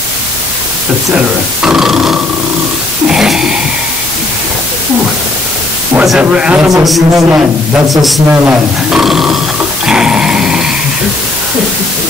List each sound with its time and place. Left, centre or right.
1.1 s speech: centre
3.1 s a sound: centre
5.9 s speech: centre
9.8 s dog: centre